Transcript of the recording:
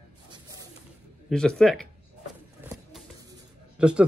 These are thick. Just a